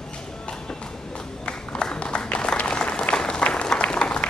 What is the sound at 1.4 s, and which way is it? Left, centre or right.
Applause, left.